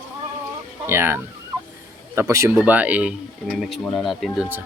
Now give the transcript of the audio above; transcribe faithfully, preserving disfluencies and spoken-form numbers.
Yan. Tapos yung babae, imimix muna natin dun sa